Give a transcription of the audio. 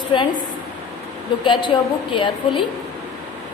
Students, look at your book carefully.